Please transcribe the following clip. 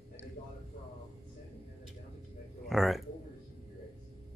All right.